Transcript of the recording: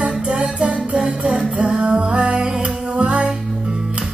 Da, da, da, da, da, why?